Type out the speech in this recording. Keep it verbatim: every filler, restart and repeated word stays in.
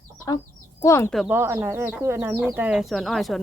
เอ้ากว้างเติบบ่อันนั้นเอ้ยคืออันนั้นมีแต่สวนอ้อยสวน